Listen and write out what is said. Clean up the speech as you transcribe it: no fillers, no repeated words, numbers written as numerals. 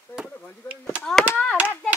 राख्दै।